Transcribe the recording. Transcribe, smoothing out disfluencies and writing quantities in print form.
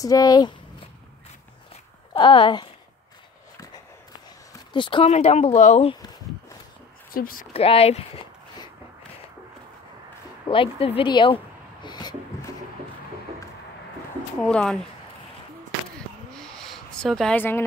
Today, just comment down below, subscribe, like the video. Hold on. So guys, I'm gonna